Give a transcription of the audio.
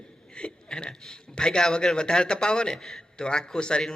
ભાગ્યા વગર વધારે તપાવો ને તો આખું શરીર.